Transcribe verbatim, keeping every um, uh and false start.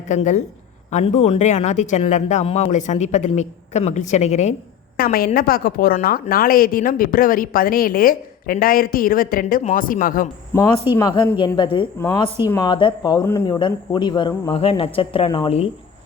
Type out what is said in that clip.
வணக்கங்கள். அன்பு ஒன்றே அனாதை சேனல்லேருந்து அம்மா உங்களை சந்திப்பதில் மிக்க மகிழ்ச்சி அடைகிறேன். நாம் என்ன பார்க்க போகிறோன்னா, நாளைய தினம் பிப்ரவரி பதினேழு ரெண்டாயிரத்தி இருபத்தி ரெண்டு மாசி மகம். மாசி மகம் என்பது மாசி மாத பௌர்ணமியுடன் கூடி வரும் மக நட்சத்திர நாளில்.